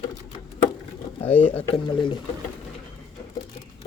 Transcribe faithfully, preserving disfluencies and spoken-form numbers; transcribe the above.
Air akan meleleh.